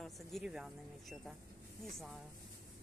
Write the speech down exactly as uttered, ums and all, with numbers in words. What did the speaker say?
Деревянными что-то. Не знаю.